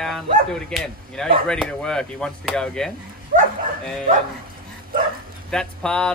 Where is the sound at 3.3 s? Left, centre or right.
Right.